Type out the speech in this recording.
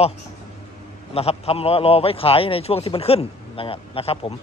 นะครับทำรอไว้ขายในช่วงที่มันขึ้นนะครับผม